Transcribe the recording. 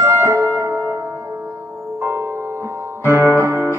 (no speech)